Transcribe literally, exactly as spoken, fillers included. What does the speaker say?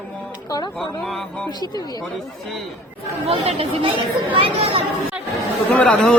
করো করো, খুশিতে বিয়ে করো। বলতে একটা জিনিস আছে। প্রথমে রাধা।